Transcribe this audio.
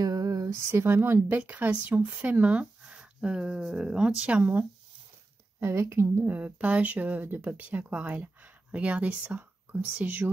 C'est vraiment une belle création fait main, entièrement, avec une page de papier aquarelle. Regardez ça, comme c'est joli.